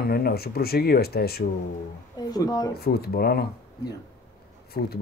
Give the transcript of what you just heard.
No, su prus sighiu est su Football. Football, no? Football.